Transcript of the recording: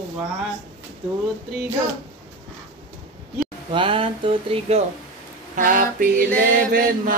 1, 2, 3, go! 1, 2, 3, go! Happy 11.